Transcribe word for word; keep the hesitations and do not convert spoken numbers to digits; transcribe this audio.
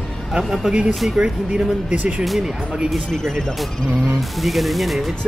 Ang, ang pagiging sneakerhead, hindi naman decision yun eh. Ah, magiging sneakerhead ako. Mm. Hindi ganun yan eh. It's